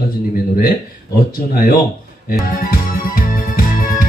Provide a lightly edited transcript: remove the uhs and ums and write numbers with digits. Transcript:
가수님의 노래 어쩌나요? 예.